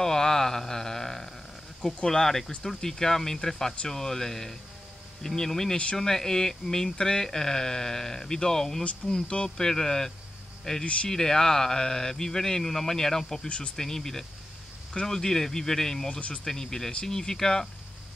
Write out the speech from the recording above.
A coccolare quest'ortica mentre faccio le mie nomination e mentre vi do uno spunto per riuscire a vivere in una maniera un po' più sostenibile. Cosa vuol dire vivere in modo sostenibile? Significa